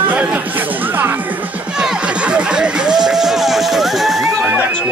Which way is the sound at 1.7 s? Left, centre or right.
Centre.